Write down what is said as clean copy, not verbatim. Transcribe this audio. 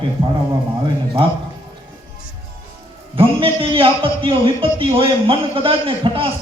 ફાળવવામાં આવે ને બાપ, ગમે તેવી આપત્તિઓ વિપત્તિ હોય, મન કદાચ ને ખટાશ.